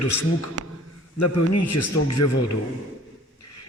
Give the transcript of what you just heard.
Do sług: napełnijcie stągwie wodą.